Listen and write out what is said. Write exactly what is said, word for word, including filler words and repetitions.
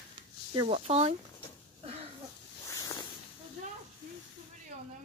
You're what falling? Well, Josh, finish the video and then.